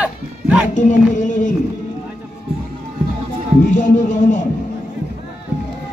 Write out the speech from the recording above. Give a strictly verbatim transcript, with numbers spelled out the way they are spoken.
Number eleven Mizanur Rahman.